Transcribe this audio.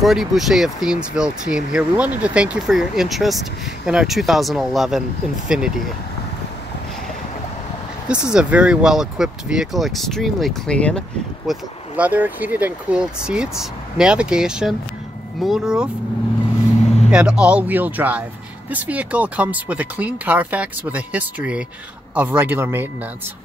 Gordy Boucher of Thiensville team here. We wanted to thank you for your interest in our 2011 Infiniti. This is a very well-equipped vehicle, extremely clean, with leather heated and cooled seats, navigation, moonroof, and all-wheel drive. This vehicle comes with a clean Carfax with a history of regular maintenance.